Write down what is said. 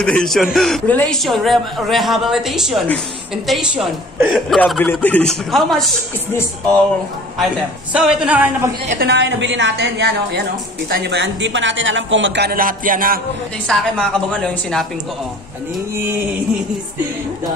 Rehabilitation. Relation, rehabilitation, intention. Rehabilitation. How much is this all item? So, ito na nga yung nabili natin. Yan oh, yan oh. Kita niyo ba yan? Di pa natin alam kung magkano lahat yan ha. Ito yung sa akin mga kabungalo, yung sinaping ko oh. Anis.